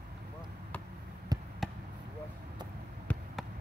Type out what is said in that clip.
Wah.